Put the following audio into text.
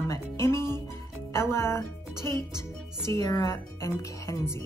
Emmy, Ella, Tate, Sierra, and Kenzie.